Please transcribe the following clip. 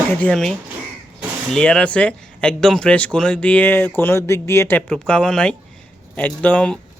দিই আমি, লেয়ার আছে, একদম ফ্রেশ, কোনো দিক দিয়ে ট্যাপ টুপ খাওয়া নাই, একদম।